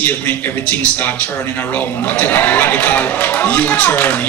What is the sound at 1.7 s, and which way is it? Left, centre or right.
Speech, left.